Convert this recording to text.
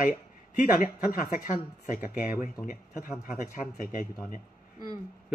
ที่ตอนเนี้ยฉัน transaction ใส่กับแกเว้ยตรงเนี้ยฉันทำ transaction ใส่แกอยู่ตอนเนี้ย อืม